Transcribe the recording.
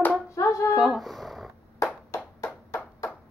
Tjá, tjá. Koma.